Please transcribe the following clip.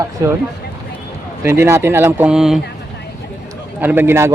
Action. So hindi natin alam kung ano bang ginagawa.